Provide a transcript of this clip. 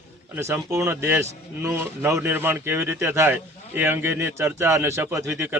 અને સંપૂર્ણ દેશનું નવનિર્માણ કેવી રીતે થાય એ અંગેની ચર્ચા અને શપથવિધિ.